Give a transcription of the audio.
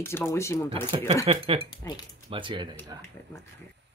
一番美味しいもの食べてるよ。はい。間違いないな。